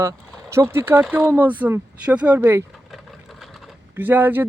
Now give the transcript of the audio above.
Çok dikkatli olmalısın şoför bey. Güzelce.